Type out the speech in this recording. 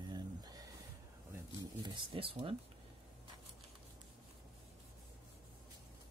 And let me erase this one.